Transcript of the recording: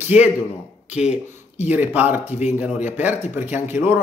Chiedono che i reparti vengano riaperti perché anche loro